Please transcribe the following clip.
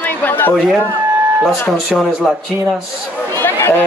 Oír las canciones latinas.